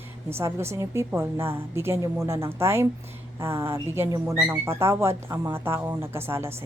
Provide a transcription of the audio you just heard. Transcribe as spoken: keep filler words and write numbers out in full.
Yung sabi ko sa inyo people na bigyan nyo muna ng time, uh, bigyan nyo muna ng patawad ang mga taong nagkasala sa